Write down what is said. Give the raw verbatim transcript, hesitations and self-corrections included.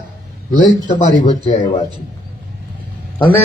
લઈને તમારી વચ્ચે આવ્યા છીએ અને.